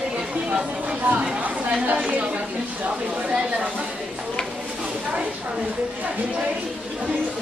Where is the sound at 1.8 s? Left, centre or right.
Right.